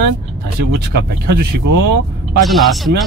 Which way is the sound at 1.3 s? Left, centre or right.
Right.